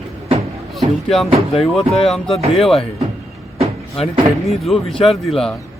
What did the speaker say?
शेवटी आमचं दैवत आहे, आमचा देव आहे आणि त्यांनी जो विचार दिला.